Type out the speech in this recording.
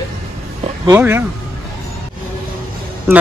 Oh, yeah.